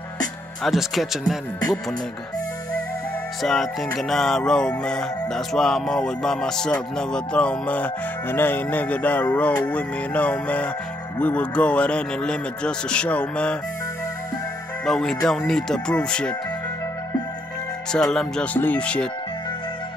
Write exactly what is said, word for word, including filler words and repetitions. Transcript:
I just catch a net and whoop a nigga. So I thinking I roll, man. That's why I'm always by myself, never throw, man. And any nigga that roll with me, you know, man. We will go at any limit just to show, man. But we don't need to prove shit. Tell them just leave shit.